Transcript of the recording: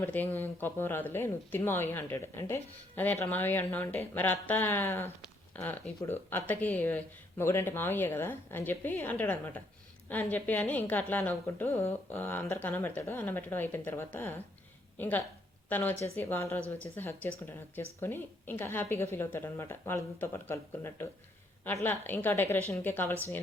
పెడితే ఏం కోపం రాదులే, నువ్వు తిను మావయ్య అంటాడు. అంటే అదేంట్రా మావయ్య అంటున్నావు అంటే, మరి అత్త ఇప్పుడు అత్తకి మొగుడంటే మావయ్యే కదా అని చెప్పి అంటాడు అనమాట. అని చెప్పి అని ఇంకా అట్లా నవ్వుకుంటూ అందరికి అన్నం పెడతాడు. అన్నం పెట్టడం అయిపోయిన తర్వాత ఇంకా తను వచ్చేసి బాలరాజు వచ్చేసి హక్ చేసుకుంటాడు. హక్ చేసుకొని ఇంకా హ్యాపీగా ఫీల్ అవుతాడు అనమాట, వాళ్ళతో పాటు కలుపుకున్నట్టు. అట్లా ఇంకా డెకరేషన్కి కావాల్సిన.